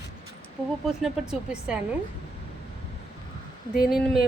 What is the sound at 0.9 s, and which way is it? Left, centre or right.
Speech, centre.